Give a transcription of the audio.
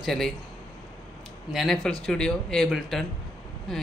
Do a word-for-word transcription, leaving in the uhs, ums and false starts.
വെച്ചാൽ ഞാൻ F L studio, Ableton.